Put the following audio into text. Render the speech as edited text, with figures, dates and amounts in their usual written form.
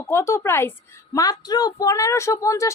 কত প্রাইস? মাত্র 1550।